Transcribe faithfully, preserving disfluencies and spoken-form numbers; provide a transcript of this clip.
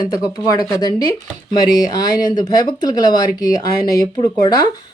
ఎంత గొప్పవాడు కదండి. మరి ఆయన యందు భయభక్తులు గల వారికి ఆయన ఎప్పుడు కూడా.